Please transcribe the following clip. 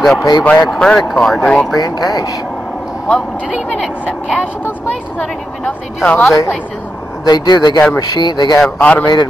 They'll pay by a credit card. They won't pay in cash. Well, do they even accept cash at those places? I don't even know if they do. A lot of places. They do. They got a machine. They got automated